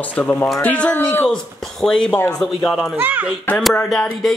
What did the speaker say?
Most of them are. These are Nico's play balls that we got on his date. Remember our daddy date?